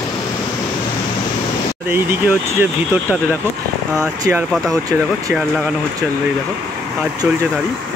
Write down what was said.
আর এইদিকে হচ্ছে যে ভিতরটাতে দেখো চেয়ার পাতা হচ্ছে, দেখো চেয়ার লাগানো হচ্ছে অলরেডি, দেখো কাজ চলছে তারই।